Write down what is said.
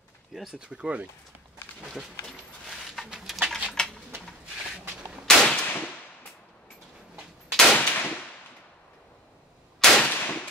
Yes, it's recording. Okay.